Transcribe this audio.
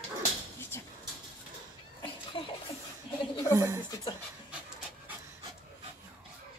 Йоо,